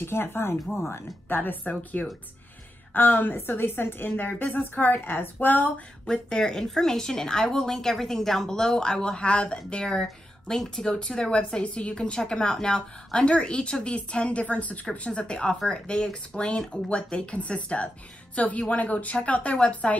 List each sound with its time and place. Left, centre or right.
0.0 s speech: left
1.4 s a woman's voice: left
3.3 s a woman's voice: left
4.4 s a woman's voice: left
6.0 s a woman's voice: centre
12.3 s a woman's voice: centre; by 14.8 s left
15.0 s a woman's voice: left